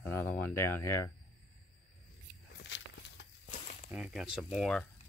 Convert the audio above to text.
Another one down here. I got some more.